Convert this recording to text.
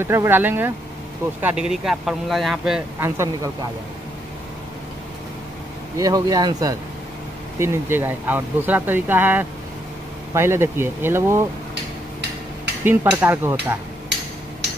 पर डालेंगे तो उसका डिग्री का फार्मूला यहाँ पे आंसर निकल के आ जाएगा। ये हो गया आंसर 3 इंच का। और दूसरा तरीका है, पहले देखिए एल्बो 3 प्रकार का होता है।